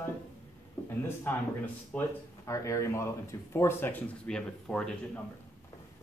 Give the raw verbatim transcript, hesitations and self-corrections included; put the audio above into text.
And this time we're gonna split our area model into four sections because we have a four-digit number.